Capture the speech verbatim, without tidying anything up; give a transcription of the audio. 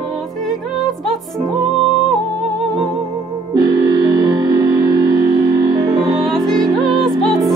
Nothing else but snow. Nothing else but.